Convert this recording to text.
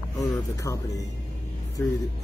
owner of the company through.